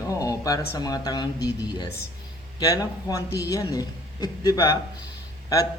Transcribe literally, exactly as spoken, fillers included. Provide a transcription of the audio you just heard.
Oo, para sa mga tangang D D S. Kaya lang konti yan eh. 'Di ba? At